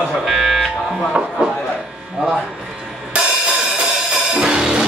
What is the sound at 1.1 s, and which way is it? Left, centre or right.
Music, centre.